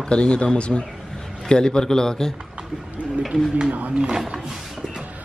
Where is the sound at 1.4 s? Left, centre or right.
Left.